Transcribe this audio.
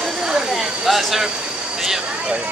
Bye, sir. See you.